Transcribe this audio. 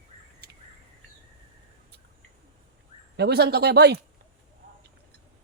Kuya Boy, saan ka, Kuya Boy?